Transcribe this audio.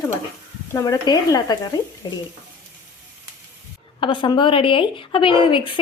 മതി, നമ്മുടെ പേരില്ലാത്ത കറി റെഡിയായി. അപ്പോൾ സംഭവം റെഡിയായി. അപ്പോൾ ഇനി മിക്സ്.